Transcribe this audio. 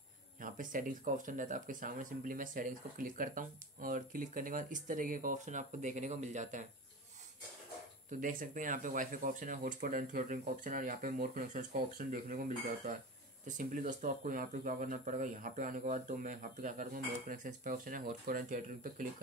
यहाँ पे सेटिंग्स का ऑप्शन रहता है आपके सामने। सिंपली मैं सेटिंग्स को क्लिक करता हूँ और क्लिक करने के बाद इस तरीके का ऑप्शन आपको देखने को मिल जाता है। तो देख सकते हैं यहाँ पे वाईफाई का ऑप्शन है, hotspot and tethering का ऑप्शन है और यहाँ पे मोर कनेक्शंस का ऑप्शन देखने को मिल जाता है। तो सिंपली दोस्तों आपको यहाँ पे क्या करना पड़ेगा, यहाँ पे आने के बाद तो मैं यहाँ पे क्या करूँगा, मोर कनेक्शंस पे ऑप्शन है, hotspot and tethering पे क्लिक।